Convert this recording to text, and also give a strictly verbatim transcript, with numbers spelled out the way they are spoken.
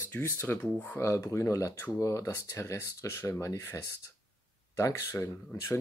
Düstere Buch äh, Bruno Latour, Das terrestrische Manifest. Dankeschön und schönen